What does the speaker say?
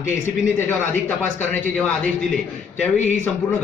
ACPनी त्याच्यावर अधिक तपास करण्याचे जेव्हा आदेश दिले त्यावेळी ही संपूर्ण.